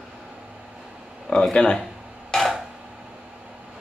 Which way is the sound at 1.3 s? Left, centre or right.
Centre.